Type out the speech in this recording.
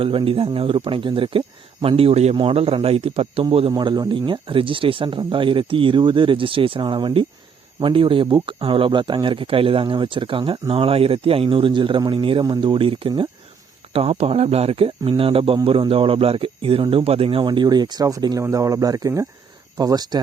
வண்டி தாங்க விற்பனைக்கு வந்திருக்கு. வண்டியுடைய மாடல் 2019 மாடல் வண்டிங்க. ரெஜிஸ்ட்ரேஷன் 2020 ரெஜிஸ்ட்ரேஷன் ஆன வண்டி. வண்டியுடைய புக் அவைலபிளாக தாங்க இருக்குது. கையில் தாங்க வச்சுருக்காங்க. 4500 சில்லரை மணி நேரம் வந்து ஓடி இருக்குங்க. டாப் அவைலபிளாக இருக்குது. முன்னாட பம்பர் வந்து அவைலபிளாக இருக்குது. இது ரெண்டும் பார்த்தீங்கன்னா வண்டியோட எக்ஸ்ட்ரா ஃபிட்டிங்கில் வந்து அவைலபிளாக இருக்குங்க. பவர்.